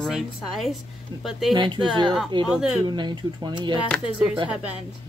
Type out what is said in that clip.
Same size, but they 920 all the 802 9220. Yes, bath fizzers have been.